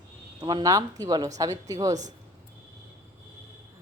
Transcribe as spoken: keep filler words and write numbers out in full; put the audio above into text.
তোমার নাম কি বলো? সাবিত্রী ঘোষ।